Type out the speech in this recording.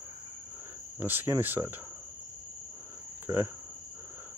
and a skinny side. Okay.